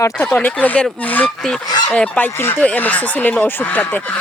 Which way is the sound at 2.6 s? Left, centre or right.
Left.